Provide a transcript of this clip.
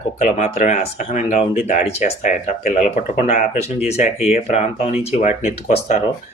కుక్కలు మాత్రమే అసహనంగా ఉండి దాడి చేస్తాయట. పిల్లలు పుట్టకుండా ఆపరేషన్ చేశాక ఏ ప్రాంతం నుంచి వాటిని ఎత్తుకొస్తారో.